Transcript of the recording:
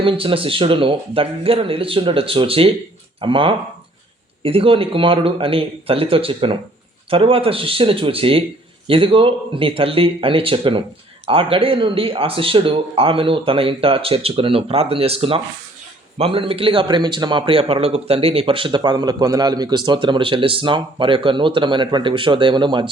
ప్రేమించిన శిష్యుడును దగ్గర నిలుచుండుట చూచి, అమ్మా, ఇదిగో నీ కుమారుడు అని తల్లితో చెప్పెను. తరువాత శిష్యుని చూచి, ఇదిగో నీ తల్లి అని చెప్పెను. ఆ గడియ నుండి ఆ శిష్యుడు ఆమెను తన ఇంట చేర్చుకునెను. ప్రార్థన చేసుకుందాం. మమ్మల్ని మిక్కిలిగా ప్రేమించిన మా ప్రియ పరలోకపు తండ్రి, నీ పరిశుద్ధ పాదములకు వందనాలు, మీకు స్తోత్రములు చెల్లిస్తున్నాం. మరి యొక్క నూతనమైనటువంటి ఉషోదయమును మా